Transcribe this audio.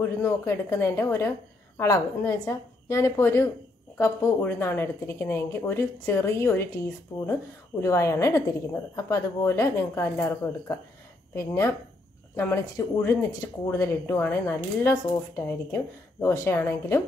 ഉഴുന്നുമൊക്കെ എടുക്കുന്നതിന്റെ ഒരു അളവ് എന്ന് വെച്ചാൽ ഞാനിപ്പോൾ ഒരു കപ്പ് ഉഴുന്നാണ് എടുത്തിരിക്കുന്നതെങ്കിൽ ഒരു ചെറിയൊരു ടീസ്പൂണ് ഉലുവായാണ് എടുത്തിരിക്കുന്നത്. അപ്പോൾ അതുപോലെ നിങ്ങൾക്ക് എല്ലാവർക്കും എടുക്കാം. പിന്നെ നമ്മളിച്ചിരി ഉഴുന്നിച്ചിരി കൂടുതൽ ഇടുവാണെങ്കിൽ നല്ല സോഫ്റ്റ് ആയിരിക്കും ദോശയാണെങ്കിലും.